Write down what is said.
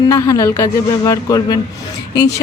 না হালাল কাজে ব্যবহার করবেন।